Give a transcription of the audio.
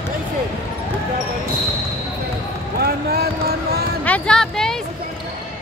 One man, one man. Heads up, base.